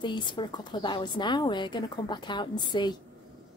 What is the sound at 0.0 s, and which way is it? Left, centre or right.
A woman's voice, centre.